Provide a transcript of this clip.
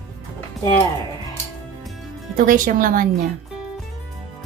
There. Ito guys yung laman niya.